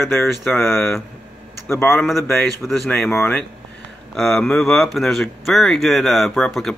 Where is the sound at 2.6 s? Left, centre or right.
Centre.